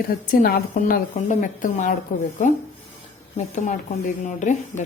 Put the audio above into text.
ಹಚ್ಚಿ ನಾದ್ಕೊಂಡು ನಾದ್ಕೊಂಡು ಮೆತ್ತಗೆ ಮಾಡ್ಕೋಬೇಕು. ಮೆತ್ತಗೆ ಮಾಡ್ಕೊಂಡು ಈಗ ನೋಡ್ರಿ.